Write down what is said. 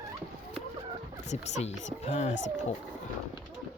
14 15 16.